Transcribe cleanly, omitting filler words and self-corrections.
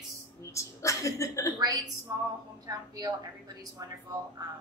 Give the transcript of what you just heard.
Me too. Great small hometown feel. Everybody's wonderful.